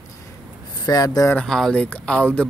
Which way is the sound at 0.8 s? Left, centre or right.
Left.